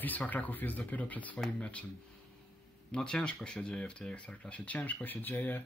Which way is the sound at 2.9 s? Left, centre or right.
Centre.